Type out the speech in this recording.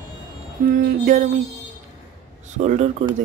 দেন আমি সোল্ডার করে।